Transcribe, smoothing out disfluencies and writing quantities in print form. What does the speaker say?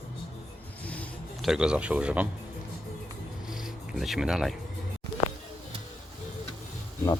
Którego zawsze używam. Lecimy dalej. No.